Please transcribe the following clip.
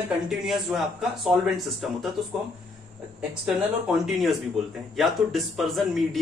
Continuous जो है आपका सॉल्वेंट सिस्टम होता है, तो उसको हम एक्सटर्नल और कॉन्टिन्यूअस भी बोलते हैं। या तो डिस्पर्जन।